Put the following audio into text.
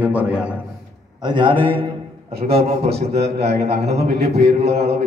പറയാണ്. അത് ഞാൻ അഷ്റഫ് പ്രസിദ്ധ ഗായകൻ, അങ്ങനൊന്നും വലിയ പേരുള്ള ഒരാളോ.